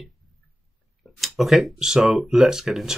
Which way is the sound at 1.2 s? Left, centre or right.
Centre.